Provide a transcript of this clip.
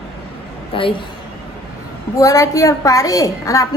তাই বুয়ারা কি আর পারে? আর আপনি।